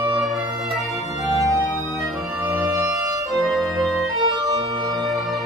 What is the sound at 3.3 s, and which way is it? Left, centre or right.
Organ, centre.